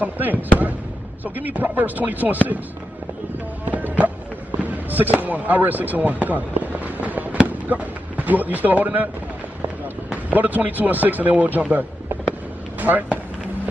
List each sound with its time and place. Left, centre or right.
0.0 s speech: right
3.6 s music: right
4.6 s speech: right
10.1 s speech: right
12.8 s speech: right